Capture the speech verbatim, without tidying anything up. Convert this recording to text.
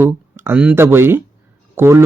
అంతా పోయి కోళ్ళు.